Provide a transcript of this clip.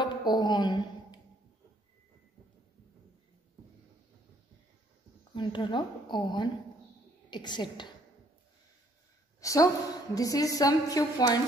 Of oven, control of oven, etc. So this is some few points.